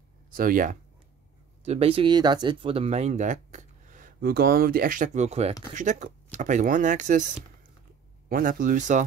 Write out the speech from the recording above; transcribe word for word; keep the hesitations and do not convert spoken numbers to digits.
So yeah. So basically that's it for the main deck. We'll go on with the extra deck real quick. Extra deck, I played one Axis, one Appaloosa,